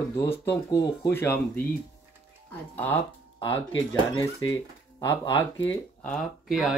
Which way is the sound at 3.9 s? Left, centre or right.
Centre.